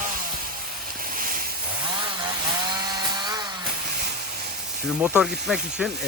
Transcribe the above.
Şimdi motor gitmek için